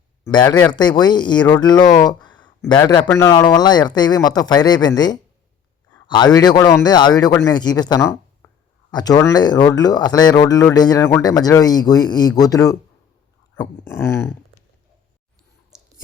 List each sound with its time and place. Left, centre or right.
0.3 s a man's voice: centre